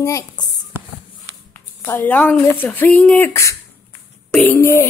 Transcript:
Phoenix. Along with the Phoenix. Phoenix.